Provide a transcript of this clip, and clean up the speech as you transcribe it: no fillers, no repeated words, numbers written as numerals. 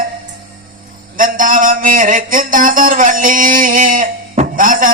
தந்தாவம் இருக்கும் தாசர் வள்ளி.